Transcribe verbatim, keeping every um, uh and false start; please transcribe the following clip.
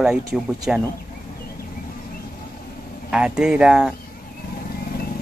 YouTube channel, ate era.